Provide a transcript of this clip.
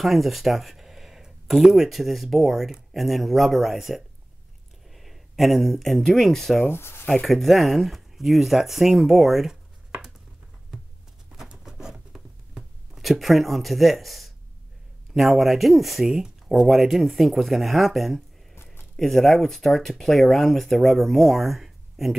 Kinds of stuff, glue it to this board, and then rubberize it. And in doing so, I could then use that same board to print onto this. Now, what I didn't see, or what I didn't think was going to happen, is that I would start to play around with the rubber more and do